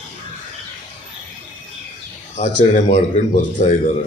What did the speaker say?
ಆಚರಣೆ ಮಾಡ್ಕೊಂಡು ಬರ್ತಾ ಇದ್ದಾರೆ.